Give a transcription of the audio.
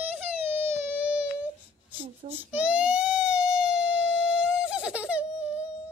It's okay.